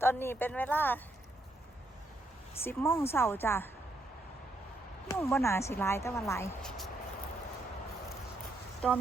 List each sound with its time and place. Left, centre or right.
0.0 s speech: centre
2.6 s speech: centre
5.2 s speech: centre
8.8 s speech: centre